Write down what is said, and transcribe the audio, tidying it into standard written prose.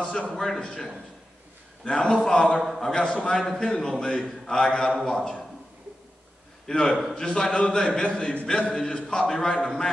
Self-awareness changed. Now I'm a father. I've got somebody depending on me. I got to watch it. You know, just like the other day, Bethany just popped me right in the mouth.